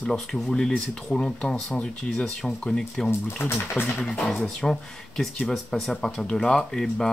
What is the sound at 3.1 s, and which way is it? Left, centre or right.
Speech, left.